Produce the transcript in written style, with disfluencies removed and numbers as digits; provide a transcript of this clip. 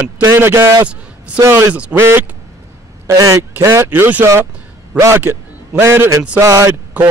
Dana Gas facilities this week. A Katyusha rocket landed inside.